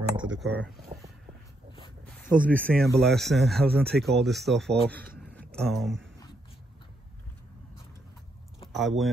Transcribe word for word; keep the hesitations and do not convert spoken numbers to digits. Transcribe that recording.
Around to the car. Supposed to be sandblasting. I was gonna take all this stuff off. Um, I went.